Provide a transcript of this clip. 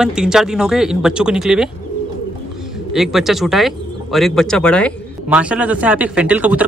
3-4 दिन हो गए इन बच्चों को निकले हुए। एक बच्चा छोटा है और एक बच्चा बड़ा है। माशाल्लाह दोस्तों यहाँ पे एक फैंटेल कबूतर।